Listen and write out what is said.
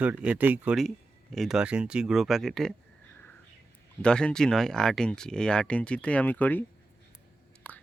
এতেই করি, এই 10 ইঞ্চি গ্রো প্যাকেটে, 10 ইঞ্চি নয় 8 ইঞ্চি, এই 8 ইঞ্চিতেই আমি করি।